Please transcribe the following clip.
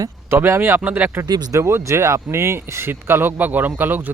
তবে আমি আপনাদের একটা টিপস দেবো যে আপনি শীতকাল হোক বা গরমকাল হোক, যদি